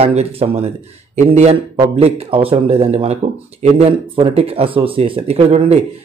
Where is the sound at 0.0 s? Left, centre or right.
Right.